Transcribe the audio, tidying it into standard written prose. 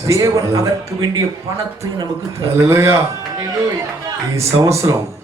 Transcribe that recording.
தேவன் அதற்கு வேண்டிய பணத்தை நமக்கு தருவார். హల్లెలూయా. Hallelujah. ఈ సంవత్సరం.